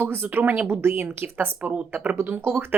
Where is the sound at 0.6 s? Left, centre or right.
Right.